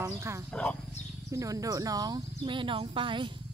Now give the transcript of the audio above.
น้องค่ะ พี่หนุนดุน้องไม่ให้น้องไป